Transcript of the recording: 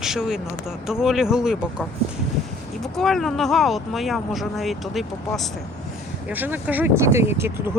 Очевидно, да, доволі глибоко. І буквально нога от моя може навіть туди попасти. Я вже не кажу діти, які тут.